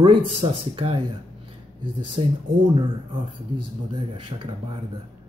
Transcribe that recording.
Great Sassicaia is the same owner of this Bodega Chacra Barda.